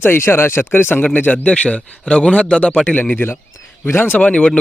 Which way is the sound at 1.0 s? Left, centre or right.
Left.